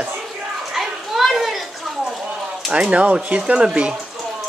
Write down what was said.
I want her to come over. I know, she's gonna be.